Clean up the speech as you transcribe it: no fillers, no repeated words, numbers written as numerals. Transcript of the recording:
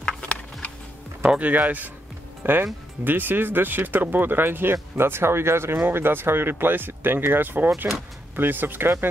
Okay guys, and this is the shifter boot right here. That's how you guys remove it, that's how you replace it. Thank you guys for watching. Please subscribe and